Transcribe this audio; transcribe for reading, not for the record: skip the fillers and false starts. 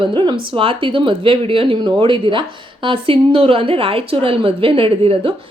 ಬಂದರು. ನಮ್ಮ ಸ್ವಾತಿದು ಮದುವೆ ವಿಡಿಯೋ ನೀವು ನೋಡಿದ್ದೀರಾ. ಸಿನ್ನೂರು ಅಂದರೆ ರಾಯಚೂರಲ್ಲಿ ಮದುವೆ ನಡೆದಿರೋದು.